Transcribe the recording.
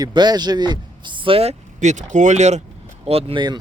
Бежеві, все під колір один.